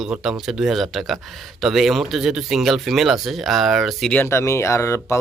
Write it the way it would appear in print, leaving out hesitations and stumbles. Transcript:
করতাম হচ্ছে 2000 টাকা। তবে এই মুহূর্তে যেহেতু সিঙ্গেল ফিমেল আছে আর সিরিয়ানটা আমি আর